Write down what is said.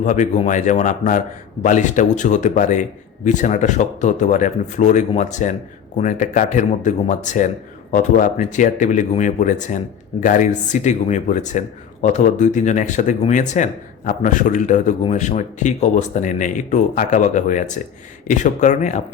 ভাবে ঘুমায়, যেমন আপনার বালিশটা উঁচু হতে পারে, বিছানাটা শক্ত হতে পারে, আপনি ফ্লোরে ঘুমাচ্ছেন, কোনো একটা কাঠের মধ্যে ঘুমাচ্ছেন, অথবা আপনি চেয়ার টেবিলে ঘুমিয়ে পড়েছেন, গাড়ির সিটে ঘুমিয়ে পড়েছেন, অথবা দুই তিনজন একসাথে ঘুমিয়েছেন, আপনার শরীরটা হয়তো ঘুমের সময় ঠিক অবস্থানে নেই, একটু আঁকাবাঁকা হয়ে আছে। এসব কারণে।